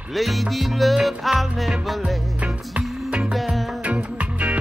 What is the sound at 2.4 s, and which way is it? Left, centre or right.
Music, right.